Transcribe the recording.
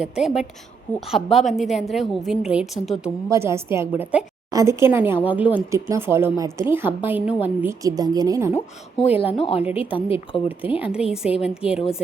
But ಹಬ್ಬ ಬಂದಿದೆ ಅಂದರೆ ಹೂವಿನ ರೇಟ್ಸ್ ಅಂತೂ ತುಂಬ ಜಾಸ್ತಿ ಆಗಿಬಿಡುತ್ತೆ. ಅದಕ್ಕೆ ನಾನು ಯಾವಾಗಲೂ ಒಂದು ಟಿಪ್ನ ಫಾಲೋ ಮಾಡ್ತೀನಿ. ಹಬ್ಬ ಇನ್ನೂ 1 ವೀಕ್ ಇದ್ದಂಗೆ ನಾನು ಹೂ ಎಲ್ಲನೂ ಆಲ್ರೆಡಿ ತಂದು ಇಟ್ಕೊಬಿಡ್ತೀನಿ. ಅಂದರೆ ಈ ಸೇವಂತಿಗೆ, ರೋಸ್.